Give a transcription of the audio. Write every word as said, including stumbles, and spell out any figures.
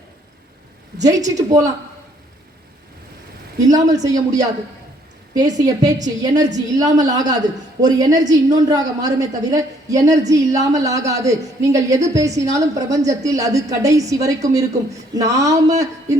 ஜெயிச்சுட்டு போலாம், இல்லாமல் செய்ய முடியாது. பேசிய பேச்சு எனர்ஜி இல்லாமல் ஆகாது. ஒரு எனர்ஜி இன்னொன்றாக மாறுமே தவிர எனர்ஜி இல்லாமல் ஆகாது. நீங்கள் எது பேசினாலும் பிரபஞ்சத்தில் அது கடைசி வரைக்கும் இருக்கும். நாம.